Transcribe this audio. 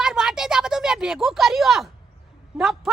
માટે જ આ બધું મેં ભેગું કર્યું.